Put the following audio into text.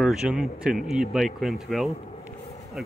Conversion to an e-bike went well. I